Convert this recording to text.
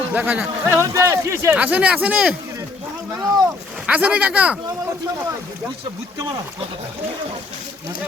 দেখা যাক। আসেনি, আসেনি, আসেনি কাকা।